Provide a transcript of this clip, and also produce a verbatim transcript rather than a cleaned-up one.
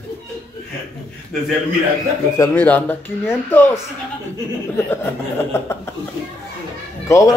Decía el Miranda. Decía el Miranda, quinientos. Cobra.